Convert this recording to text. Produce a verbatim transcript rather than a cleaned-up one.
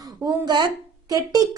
உங்க கெட்டி.